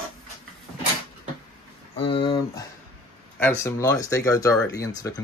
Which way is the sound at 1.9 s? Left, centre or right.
Centre.